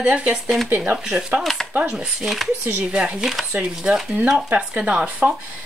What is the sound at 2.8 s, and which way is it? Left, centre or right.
Speech, right.